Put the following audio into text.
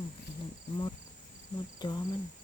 อันนั้นมด มดจอมัน